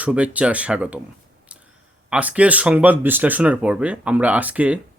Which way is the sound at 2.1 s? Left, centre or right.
Centre.